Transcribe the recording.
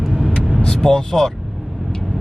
Sponsor.